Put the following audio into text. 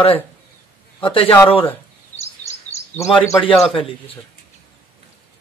है, अत्याचार हो रहा है, बमारी बड़ी ज़्यादा फैली दी है सर।